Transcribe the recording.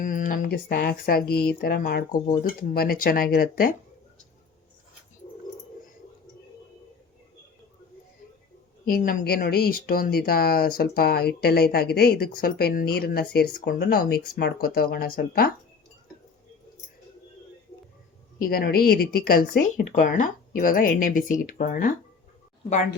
ನಮಗೆ ಸ್ನ್ಯಾಕ್ಸ್ ಆಗಿ ಈ ಥರ ಮಾಡ್ಕೋಬೋದು, ತುಂಬಾ ಚೆನ್ನಾಗಿರುತ್ತೆ. ಈಗ ನಮಗೆ ನೋಡಿ ಇಷ್ಟೊಂದು ಸ್ವಲ್ಪ ಹಿಟ್ಟೆಲ್ಲ ಇದಾಗಿದೆ. ಇದಕ್ಕೆ ಸ್ವಲ್ಪ ಇನ್ನು ನೀರನ್ನು ಸೇರಿಸ್ಕೊಂಡು ನಾವು ಮಿಕ್ಸ್ ಮಾಡ್ಕೋತಾ ಹೋಗೋಣ ಸ್ವಲ್ಪ. ಈಗ ನೋಡಿ ಈ ರೀತಿ ಕಲಸಿ ಇಟ್ಕೊಳ್ಳೋಣ. ಇವಾಗ ಎಣ್ಣೆ ಬಿಸಿಗೆ ಇಟ್ಕೊಳ್ಳೋಣ. ಬಾಣಲಿ.